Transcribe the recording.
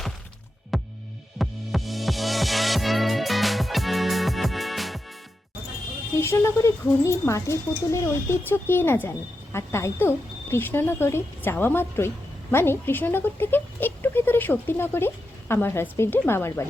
কৃষ্ণনগরের ঘূর্ণি মাটির পুতুলের ঐতিহ্য কে না জানে। আর তাই তো কৃষ্ণনগরে যাওয়া মাত্রই, মানে কৃষ্ণনগর থেকে একটু ভেতরে শক্তিনগরে আমার হাজবেন্ডের মামার বাড়ি।